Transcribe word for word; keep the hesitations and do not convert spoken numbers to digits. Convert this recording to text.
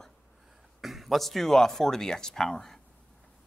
Let's do uh, four to the x power.